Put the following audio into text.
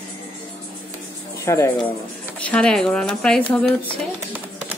11.5 আনা। 11.5 আনা। প্রাইস হবে হচ্ছে?